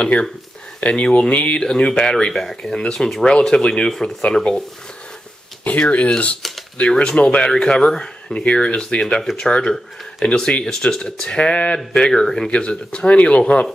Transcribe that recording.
Here, and you will need a new battery back, and this one's relatively new for the ThunderVolt. Here is the original battery cover, and here is the inductive charger. And you'll see it's just a tad bigger and gives it a tiny little hump.